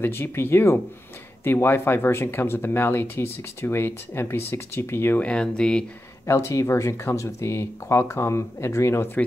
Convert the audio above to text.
The GPU, the Wi-Fi version comes with the Mali T628 MP6 GPU, and the LTE version comes with the Qualcomm Adreno.